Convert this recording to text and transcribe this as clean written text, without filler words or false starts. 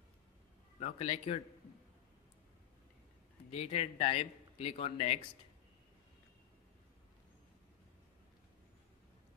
Now select your date and time, click on next.